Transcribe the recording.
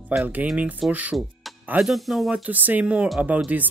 while gaming for sure. I don't know what to say more about this.